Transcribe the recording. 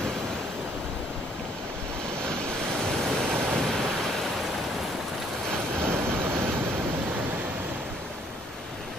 (no speech)